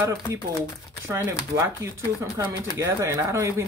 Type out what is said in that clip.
of people trying to block you two from coming together, and I don't even